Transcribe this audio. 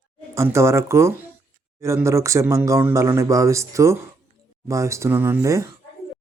అంతవరకు మీరందరూ క్షేమంగా ఉండాలని భావిస్తున్నానండి.